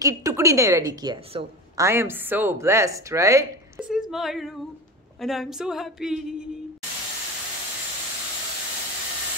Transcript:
की टुकड़ी ने रेडी किया है। So I am so blessed, right? This is my room and I am so happy.